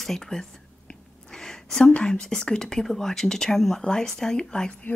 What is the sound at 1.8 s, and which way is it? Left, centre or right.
Speech, centre.